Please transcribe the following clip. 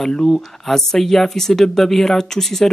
አስጸያፊ ስድብ በብሔራችሁ ሲሰድቧችሁ።